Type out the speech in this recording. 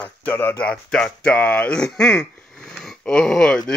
Da da da da da. Oh,